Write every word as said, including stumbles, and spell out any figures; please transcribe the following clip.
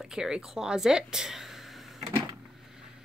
Apothecary Closet.